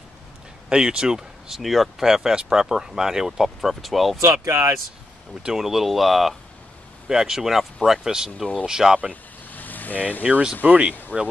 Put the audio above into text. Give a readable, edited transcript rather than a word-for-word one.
Hey YouTube, it's New York Half-Ass Prepper. I'm out here with Puppet Prepper 12. What's up, guys? And we're doing a little, we actually went out for breakfast and doing a little shopping. And here is the booty. We're able